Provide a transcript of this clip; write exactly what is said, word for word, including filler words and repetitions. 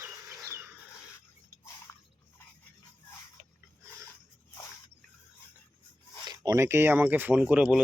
অনেকেই আমাকে ফোন করে বলে।